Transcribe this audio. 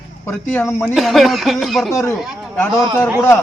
ಪ್ರತಿ ಮನಿ ಹೆಣ್ಮಕ್ಳಿಗೆ ಬರ್ತಾವ್ರಿ ಇವು 2,500 ಕೂಡ.